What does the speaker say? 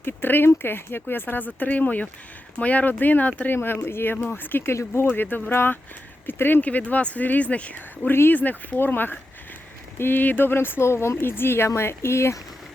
Підтримки, яку я зараз отримую, моя родина отримує, скільки любові, добра, підтримки від вас у різних формах, і добрим словом, і діями, і